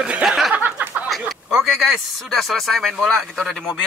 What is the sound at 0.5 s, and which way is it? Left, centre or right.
Speech, right.